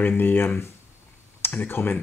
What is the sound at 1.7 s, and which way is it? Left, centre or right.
Speech, left.